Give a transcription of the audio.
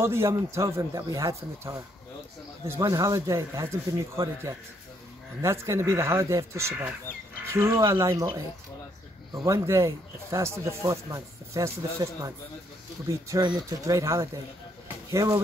All the Yomim Tovim that we had from the Torah. There's one holiday that hasn't been recorded yet, and that's going to be the holiday of Tisha B'Av. Kiru alai Moed. But one day, the fast of the fourth month, the fast of the fifth month, will be turned into a great holiday. Here where